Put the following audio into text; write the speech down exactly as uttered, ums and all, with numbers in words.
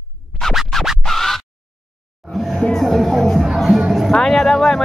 Аня, давай.